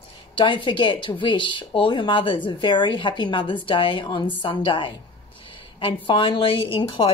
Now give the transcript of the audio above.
Don't forget to wish all your mothers a very happy Mother's Day on Sunday. And finally, in closing,